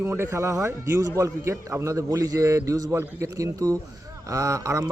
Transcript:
মোডে খেলা হয় ডিউস বল ক্রিকেট। আপনাদের বলি যে ডিউস বল ক্রিকেট কিন্তু আরামবাগ।